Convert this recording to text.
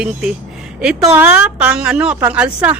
20. Ito ha, pang ano, pang alsa.